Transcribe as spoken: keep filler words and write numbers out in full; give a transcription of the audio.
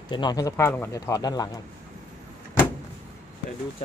เดี๋ยวนอนเครื่องซักผ้าลงก่อนเดี๋ยวถอดด้านหลังกัน เดี๋ยวดู